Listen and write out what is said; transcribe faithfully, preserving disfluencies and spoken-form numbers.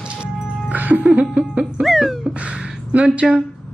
のんちゃん。